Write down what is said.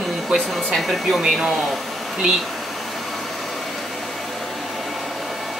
Comunque sono sempre più o meno lì.